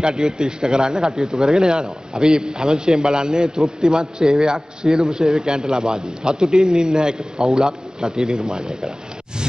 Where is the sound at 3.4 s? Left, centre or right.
Centre.